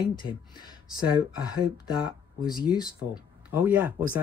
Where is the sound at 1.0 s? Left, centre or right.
Centre.